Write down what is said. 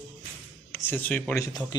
ସେ ଶୋଇ ପଡ଼ିଛି ଥକି।